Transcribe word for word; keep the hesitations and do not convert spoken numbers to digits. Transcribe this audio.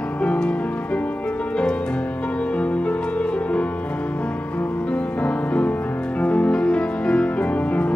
(no speech)